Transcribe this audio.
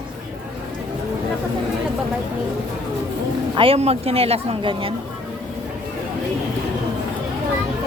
Tapos ano yung nagbabike ni? Ayaw magtsinelas ng ganyan.